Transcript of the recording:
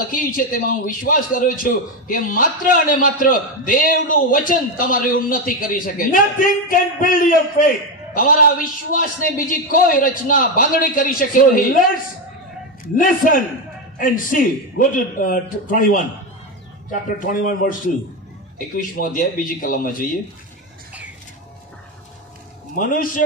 લખ્યું છે તેમાં હું વિશ્વાસ કરું છું કે માત્ર અને માત્ર દેવનું વચન તમારી ઉન્નતિ કરી શકે છે. Nothing can build your faith. તમારા વિશ્વાસને બીજી કોઈ રચના બાંધણી કરી શકે So નહીં. Let's listen and see. Go to 21, chapter 21, verse 2. 21મો અધ્યાય, બીજી કલમમાં જોઈએ. મનુષ્ય.